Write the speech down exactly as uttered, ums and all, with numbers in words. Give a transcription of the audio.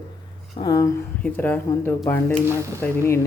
ಈ ಥರ ಒಂದು ಬಾಣಲೆಲಿ ಮಾಡ್ಕೊತಾ ಇದ್ದೀನಿ. ಎಣ್ಣೆ.